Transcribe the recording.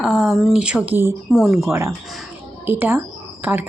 নিছকই মন গড়া। এটা কার?